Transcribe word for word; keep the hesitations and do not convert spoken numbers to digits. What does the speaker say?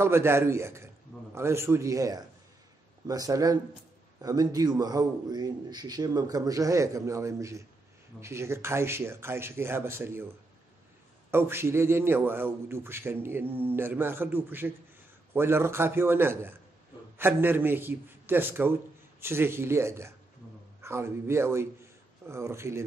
بە داروی ئەکەن، ئەڵێن سوودی هەیە. مەسەلەن ئەمن دیومە هەو شیشەی مەمکە مژە هەیە کە مناڵی مژێ، شیشەکە قایشێ، قایشەکەی ها بەسەریەوە، ئەو پشی لێ دێ نییە، ئەو دوو پشکە نەرمە، ئاخر دوو پشک خۆی لە ڕقا پێوە نادا، هەر نەرمێکی دەستکەوت چزێکی لێ ئەدا، حاڵی بێ ئەوەی ڕقی لێ.